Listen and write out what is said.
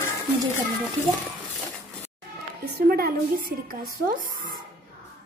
मुझे करने दो, ठीक है। इसमें मैं डालूंगी सिरका सॉस।